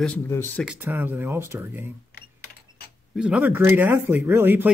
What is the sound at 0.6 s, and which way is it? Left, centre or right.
Speech, centre.